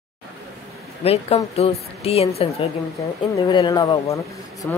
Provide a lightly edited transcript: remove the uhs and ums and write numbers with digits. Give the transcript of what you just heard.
Welcome to TN Sensor Game channel. இந்த வீடியோவில் என்ன பார்க்க போகிறோம்? சும்மா.